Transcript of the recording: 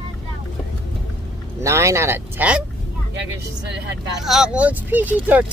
9 out of 10? Yeah, because she said it had bad. Well, it's PG-13.